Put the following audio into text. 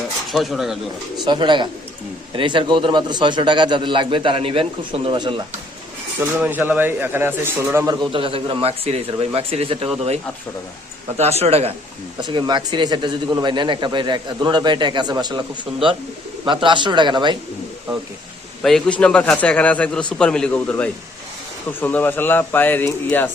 600 টাকা জোড়া। 600 টাকা। রেসার কবুতর মাত্র 600 টাকা, যাদের লাগবে তারা নিবেন, খুব সুন্দর মাশাল্লাহ। চলবে ইনশাল্লাহ ভাই। এখানে আছে 16 নম্বর কবুতর কাছে একদম মাক্সি রেসার ভাই। মাক্সি রেসারটা কত ভাই? 800 টাকা। মাত্র 800 টাকা। আসলে মাক্সি রেসারটা যদি কোনো ভাই নেন, একটা পায়ে দুটোটা পায়ে ট্যাগ আছে মাশাল্লাহ, খুব সুন্দর, মাত্র 800 টাকা না ভাই? ওকে ভাই, 21 নম্বর খাঁচা এখানে আছে একদম সুপার মিলি কবুতর ভাই, খুব সুন্দর মাশাল্লাহ, পায়ে রিং ইয়ে আছে।